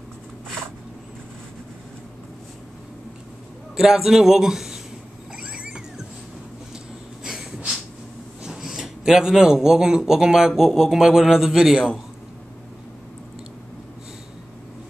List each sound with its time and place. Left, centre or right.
3.7 s speech: centre
5.3 s a sound: centre
7.2 s snort: centre
8.5 s speech: centre